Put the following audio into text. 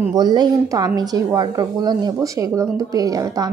বললেই কিন্তু আমি যেই ওয়ার্ড্রপগুলো নেবো সেগুলো কিন্তু পেয়ে যাবে। তো আমি।